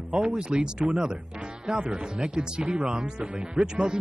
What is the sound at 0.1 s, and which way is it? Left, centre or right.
Speech, right.